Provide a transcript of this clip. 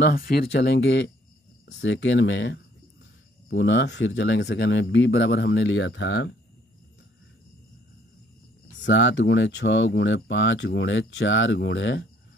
पुनः फिर चलेंगे सेकेंड में, पुनः फिर चलेंगे सेकेंड में। बी बराबर हमने लिया था 7 गुणे 6 गुणे 5 गुणे 4 गुणे।